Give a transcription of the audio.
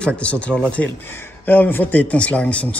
Faktiskt att trolla till. Jag har även fått dit en slang som